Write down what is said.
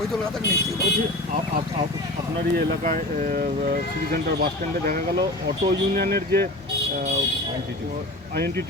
বলছি, আপনারই এলাকায় সিটি সেন্টার বাস স্ট্যান্ডে দেখা গেল অটো ইউনিয়নের যে আইএনটি।